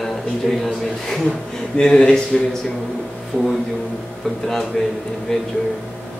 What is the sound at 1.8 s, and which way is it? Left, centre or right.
Speech, centre.